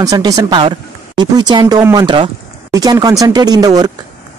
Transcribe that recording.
Concentration power. If we chant Om mantra, we can concentrate in the work.